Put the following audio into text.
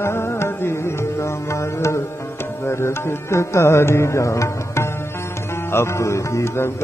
री मर बरसित तारी जाऊं अब ही रंग।